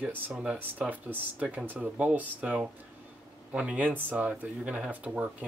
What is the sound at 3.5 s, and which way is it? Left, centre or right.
Speech, right.